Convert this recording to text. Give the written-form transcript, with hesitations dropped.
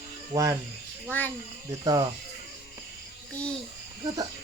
1. 1. Dito. P. Kata.